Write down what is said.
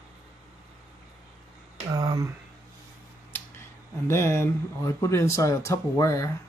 And then I put it inside a Tupperware.